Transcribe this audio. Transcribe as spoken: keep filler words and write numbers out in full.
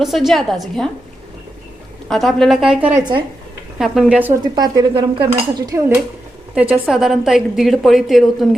थोडंसं जादाच घ्या. आता आपल्याला काय करायचं आहे, आपण गॅसवरती पातेलं गरम करण्यासाठी ठेवले, त्याच्यात साधारणतः एक दीड पळी तेल ओतून.